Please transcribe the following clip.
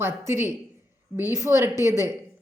പത്തിരി, beef വരട്ടിയത്.